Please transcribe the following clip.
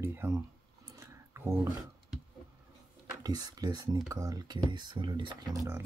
हम old display से निकाल के इस वाले डिस्प्ले में डाल।